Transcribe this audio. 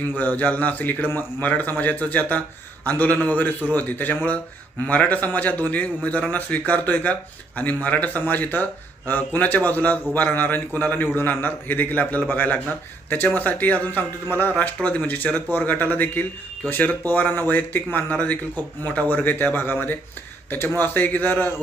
जालना असेल, इकडं मराठा समाजाचं जे आता आंदोलन वगैरे सुरू होते, त्याच्यामुळं मराठा समाज या दोन्ही उमेदवारांना स्वीकारतोय का आणि मराठा समाज इथं कुणाच्या बाजूला उभा राहणार आणि कुणाला निवडून आणणार हे देखील आपल्याला बघायला लागणार. त्याच्यासाठी अजून सांगतो तुम्हाला, राष्ट्रवादी म्हणजे शरद पवार गटाला देखील किंवा शरद पवारांना वैयक्तिक मानणारा देखील खूप मोठा वर्ग आहे त्या भागामध्ये. त्याच्यामुळं असं आहे की जर